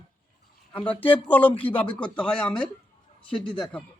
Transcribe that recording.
আমরা টেপ কলম কিভাবে করতে হয় আমের সেটি দেখাবো।